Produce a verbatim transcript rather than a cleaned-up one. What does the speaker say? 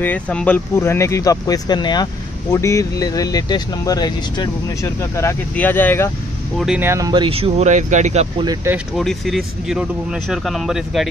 संबलपुर रहने के लिए, तो आपको इसका नया O D latest number registered Bhubaneswar का करा के दिया जाएगा। ओडी नया नंबर इशू हो रहा है इस गाड़ी का आपको latest O D series zero two Bhubaneswar का नंबर इस गाड़ी।